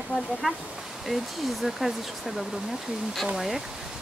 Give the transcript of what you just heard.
Oddychać. Dziś z okazji 6 grudnia, czyli Mikołajek,